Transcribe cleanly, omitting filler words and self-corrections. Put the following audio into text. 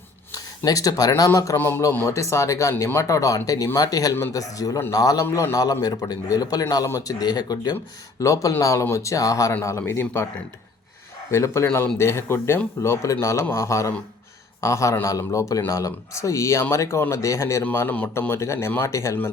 Next పరిణామ క్రమంలో మొదటిసారిగా నిమటోడా అంటే నిమాటి హెల్మెంతస్ జీవులో నాళంలో నాళం ఏర్పడింది. వెలుపలి నాళం వచ్చి దేహకుడ్యం, లోపలి నాళం వచ్చి ఆహార నాళం. ఇది ఇంపార్టెంట్. వెలుపలి నాళం దేహకుడ్యం, లోపలి నాళం ఆహార నాళం, లోపలి నాళం. సో ఈ అమరిక ఉన్న దేహ నిర్మాణం మొట్టమొదటిగా నెమాటి హెల్మెంతస్.